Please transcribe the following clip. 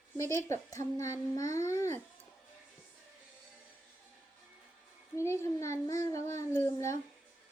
ไม่ได้แบบทำนานมาก ไม่ได้ทำนานมากแล้วอะลืมแล้ว